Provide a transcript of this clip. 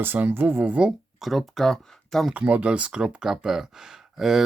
www.tankmodels.pl.